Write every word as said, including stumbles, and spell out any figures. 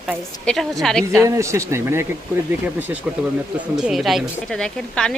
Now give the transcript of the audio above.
Price. এটা হচ্ছে আরেকটা। ডিজাইনের শেষ নাই, মানে এক এক করে দেখে আপনি শেষ করতে পারবেন, এত সুন্দর সুন্দর ডিজাইন। রাইট। এটা দেখেন কানে।